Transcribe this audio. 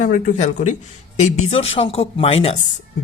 আমরা একটু খেয়াল করি, এই বিজোড় সংখ্যক মাইনাস।